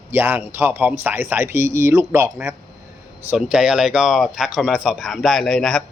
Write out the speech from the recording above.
ยางท่อพร้อมสายสาย PE ลูกดอกนะครับ สนใจอะไรก็ทักเข้ามาสอบถามได้เลยนะครับ